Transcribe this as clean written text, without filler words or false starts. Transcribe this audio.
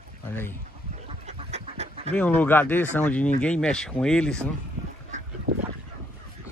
Olha aí. Vem um lugar desse onde ninguém mexe com eles, né?